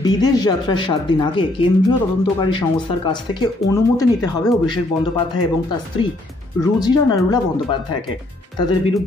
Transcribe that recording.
বিদেশ যাত্রার 7 দিন আগে কেন্দ্রীয় তদন্তকারী সংস্থার কাছ থেকে অনুমতি নিতে হবে অভিষেক বন্দ্যোপাধ্যায় এবং তার স্ত্রী রুজিরা নারুলা বন্দ্যোপাধ্যায়কে। তাদের বিরুদ্ধে।